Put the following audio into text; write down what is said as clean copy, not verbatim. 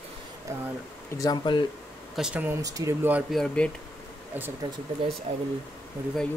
Example custom ROMs, TWRP or update, etc., etc. Guys, I will notify you.